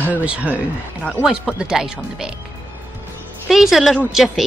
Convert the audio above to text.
Who is who, and I always put the date on the back. These are little Jiffy.